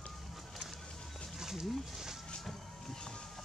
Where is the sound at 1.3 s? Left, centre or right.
Centre.